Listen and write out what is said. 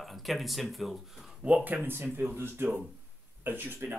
And Kevin Sinfield, what Kevin Sinfield has done has just been